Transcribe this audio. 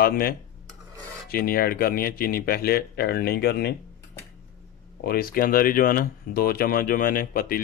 बाद में चीनी ऐड करनी है, चीनी पहले ऐड नहीं करनी। और इसके अंदर ही जो है ना 2 चम्मच जो मैंने पत्ती।